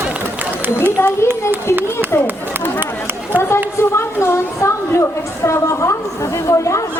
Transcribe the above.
Від Аліни Кміти та танцювального ансамблю «Екстравагант» коляска.